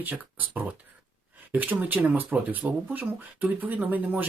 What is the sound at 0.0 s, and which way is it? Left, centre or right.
Speech, right.